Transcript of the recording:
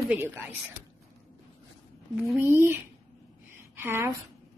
Video, guys. We have